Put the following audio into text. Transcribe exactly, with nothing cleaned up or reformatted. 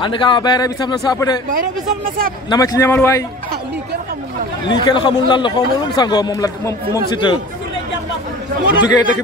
En tout cas bayre bi saf na sàpp de. Bayre bi saf na sàpp. Na ma ci ñamal waay. Ah, lii kenn xamul lan la. Lii kenn xamul lan la, xaw ma lu mu sangoo moom la moom moom Siteu. Bu jógee dëkk.